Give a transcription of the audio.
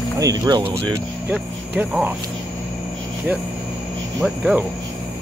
I need to grill, little dude. Get off. Let go.